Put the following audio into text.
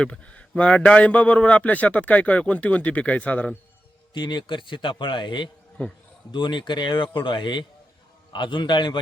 मग डाळिंबाबरोबर आपल्या शेतात काय काय, कोणती कोणती पिकं आहेत साधारण? 3 एकर सीताफळ आहे, 2 एकर ॲव्होकॅडो आहे, अजून डाळिंबा.